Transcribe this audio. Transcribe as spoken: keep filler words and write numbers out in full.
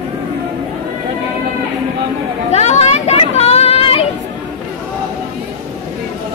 Go Wonder Boys!